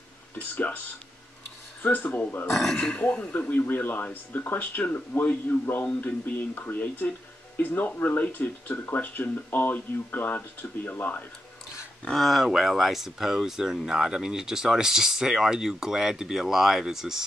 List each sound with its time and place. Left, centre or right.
1.8 s speech: left
2.7 s speech: centre
3.3 s speech: left
12.1 s speech: centre